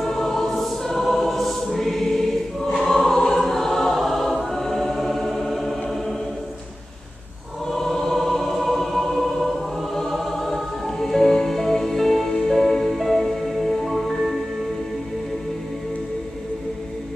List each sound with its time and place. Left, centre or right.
0.0 s choir: centre
7.7 s music: centre